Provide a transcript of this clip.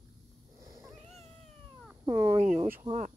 Oh, he knows what.